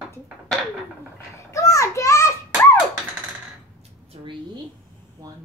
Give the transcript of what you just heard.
2, 3. Come on, Dash! Woo! 3, 1.